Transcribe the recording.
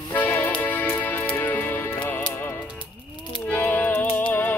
Waltzing Matilda.